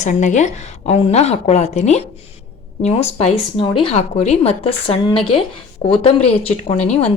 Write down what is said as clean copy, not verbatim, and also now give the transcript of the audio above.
ಸಣ್ಣಗೆ ಅವನ್ನ ಹಾಕ್ಕೊಳತ್ತೀನಿ. ನೀವು ಸ್ಪೈಸ್ ನೋಡಿ ಹಾಕೋರಿ. ಮತ್ತು ಸಣ್ಣಗೆ ಕೊತ್ತಂಬರಿ ಹೆಚ್ಚಿಟ್ಕೊಂಡೀನಿ. ಒಂದು.